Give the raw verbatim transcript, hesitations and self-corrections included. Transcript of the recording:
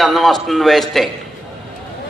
అందం వస్తుంది వేస్తే.